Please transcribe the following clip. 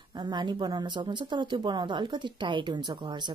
मा नि बनाउन सक्नुहुन्छ, तर त्यो बनाउँदा अलिकति टाइट हुन्छ घर।